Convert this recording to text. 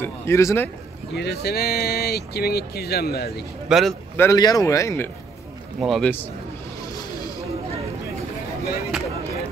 Irisini? Irisini 2200'den verdik. Berilgani u endi. Молодец.